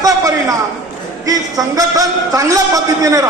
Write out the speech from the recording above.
परिणाम की संघटन चांगल्या पद्धतीने.